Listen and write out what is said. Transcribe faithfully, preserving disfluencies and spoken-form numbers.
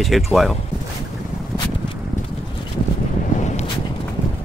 제일 좋아요.